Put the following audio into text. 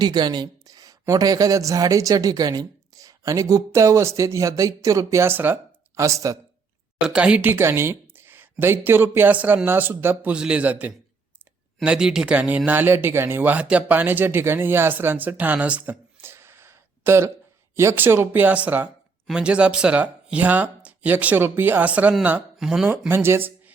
ठिकाणी, मोठ्या एखाद्या झाडेच्या ठिकाणी आणि गुप्त अवस्थेत ह्या दैत्यरूपी आसरा असतात. तर काही ठिकाणी दैत्यरूपी आसरांना सुद्धा पूजले जाते. नदी ठिकाणी, नाल्या ठिकाणी, वाहत्या पाण्याच्या ठिकाणी या आसरांचं ठाण असतं. तर यक्षरूपी आसरा म्हणजेच अप्सरा ह्या यक्षरूपी आसरांना म्हणून म्हणजेच.